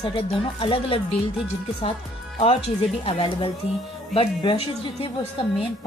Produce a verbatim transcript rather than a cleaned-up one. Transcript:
Set है। दोनों अलग अलग डील थी जिनके साथ और चीज़ें भी अवेलेबल थी, बट ब्रशेस जो थे वो इसका मेन।